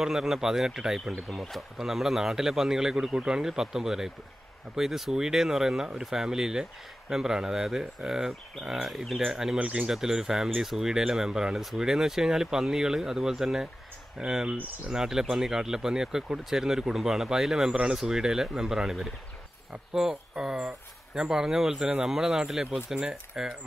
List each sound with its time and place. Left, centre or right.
0.0 s speech: centre
1.3 s speech: centre
1.8 s speech: centre
9.6 s speech: right
9.8 s speech: centre